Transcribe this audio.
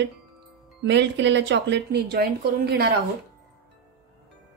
Melt केलेल्या चॉकलेटनी joint करून घेणार आहोत.